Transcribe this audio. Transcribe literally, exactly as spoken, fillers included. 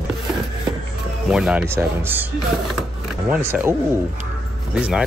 More ninety-sevens. I want to say, ooh, these ninety.